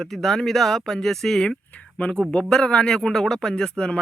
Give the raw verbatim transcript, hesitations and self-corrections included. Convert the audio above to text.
ప్రతి దాని మీద పనిచేసి మనకు బొబ్బర రానియకుండా కూడా పనిచేస్తుంది అనమాట.